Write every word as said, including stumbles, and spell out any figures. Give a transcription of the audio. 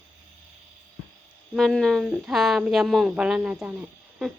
มันทายาหม่องไปแล้วนะเจ้าเนี่ย